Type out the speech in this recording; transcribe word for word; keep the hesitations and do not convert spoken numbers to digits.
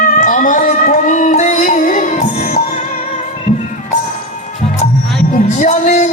আমার কোন দিন জানি।